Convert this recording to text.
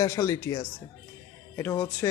Speciality আছে। এটা হচ্ছে।